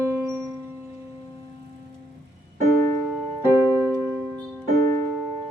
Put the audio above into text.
(no speech)